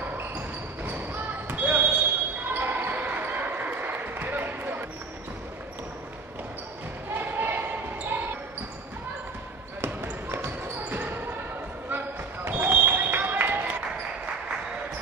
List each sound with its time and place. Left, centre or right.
0.8 s basketball bounce: right
7.2 s basketball bounce: right
10.0 s basketball bounce: right
12.4 s a sound: right